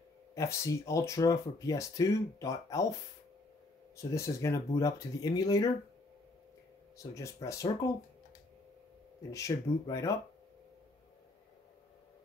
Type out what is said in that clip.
FC Ultra for PS2.elf. So this is going to boot up to the emulator. So just press circle and it should boot right up.